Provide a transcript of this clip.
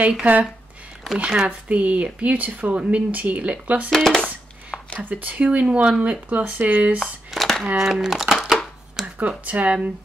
Shaper. We have the beautiful minty lip glosses. We have the 2-in-1 lip glosses. I've got